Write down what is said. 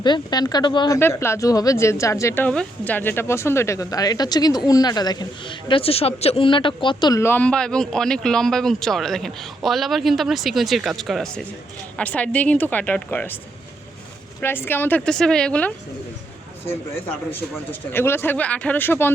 Pant কাটও হবে, palazzo হবে, যে যার যেটা হবে, যার যেটা পছন্দ এটা কিন্তু। আর এটা হচ্ছে কিন্তু উন্নাটা দেখেন, এটা হচ্ছে সবচেয়ে উন্নাটা কত লম্বা এবং অনেক লম্বা এবং চওড়া দেখেন। অল ওভার কিন্তু আপনার সিকোয়েন্সের কাজ করা আছে, আর সাইড দিয়ে কিন্তু কাট আউট করা আছে। প্রাইস কেমন থাকতেছে ভাই এগুলো? সেম প্রাইস, 1850 টাকা। এগুলো থাকবে 1850।